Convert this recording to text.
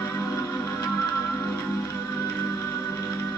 (no speech)